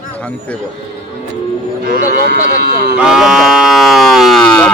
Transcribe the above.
ভাঙতে বলে। ওটা লম্বা থাকতে হবে।